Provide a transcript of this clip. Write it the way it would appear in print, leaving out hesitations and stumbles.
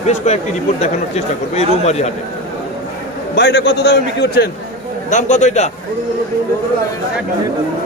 বেশ কয়েকটি রিপোর্ট দেখানোর চেষ্টা করবো এই রৌমারী হাটে। ভাই, এটা কত দামে বিক্রি করছেন? দাম কত এটা?